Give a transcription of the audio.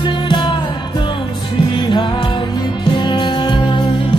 I don't see how you can.